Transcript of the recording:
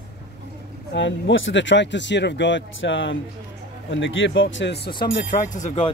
And most of the tractors here have got on the gearboxes, so some of the tractors have got